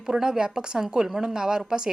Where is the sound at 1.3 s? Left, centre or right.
Right.